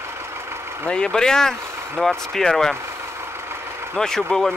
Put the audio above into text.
Ноября, 21. Ночью было